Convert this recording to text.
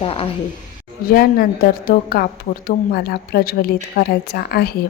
आहे. यानंतर तो कापूर तुम्हाला प्रज्वलित करायचा आहे.